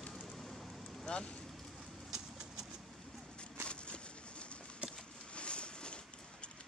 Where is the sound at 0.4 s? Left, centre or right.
Centre.